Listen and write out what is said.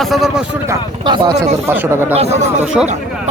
5500 টাকা। 5500 টাকা দাম দর্শক।